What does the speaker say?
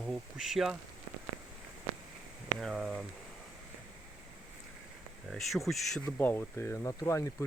Куща. Що хочу ще додати, натуральний.